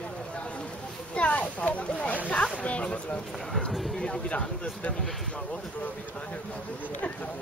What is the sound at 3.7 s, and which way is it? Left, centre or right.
Speech, centre.